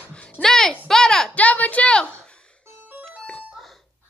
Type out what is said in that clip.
Nay, butter, double chill.